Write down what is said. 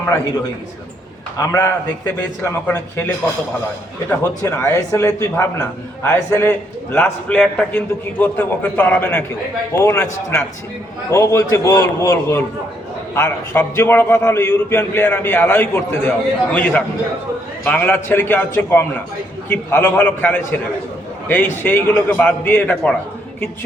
আমরা হিরো হয়ে গেছিলাম, আমরা দেখতে পেয়েছিলাম ওখানে খেলে কত ভালো হয়। এটা হচ্ছে না আইএসএলে। তুই ভাব না, আইএসএলে লাস্ট প্লেয়ারটা কিন্তু কি করতে, ওকে তলাবে না কেউ, ও নাচছে, ও বলছে গোল গোল গোল গোল। আর সবচেয়ে বড় কথা হলো ইউরোপিয়ান প্লেয়ার আমি অ্যালাই করতে দেওয়া হবে না। আমি যে থাকবো বাংলার ছেলে কি হচ্ছে কম না, কি ভালো ভালো খেলে ছেলেরা, এই সেইগুলোকে বাদ দিয়ে এটা করা কিচ্ছু।